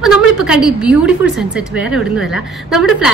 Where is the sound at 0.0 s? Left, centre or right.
Centre.